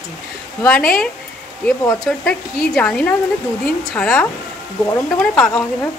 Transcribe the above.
মানে এ বছরটা কি জানি না, মানে দুদিন ছাড়া গরমটা মানে পাকাপাকিভাবে।